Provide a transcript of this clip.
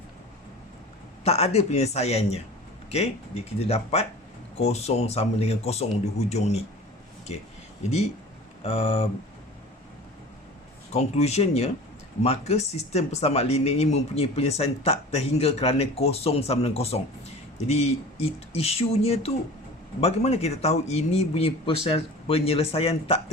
Tak ada penyelesaiannya. Okey, jadi kita dapat kosong sama dengan kosong di hujung ni. Okey. Jadi conclusionnya, maka sistem persamaan linear ini mempunyai penyelesaian tak terhingga kerana kosong sama dengan kosong. Jadi isunya tu, bagaimana kita tahu ini punya penyelesaian tak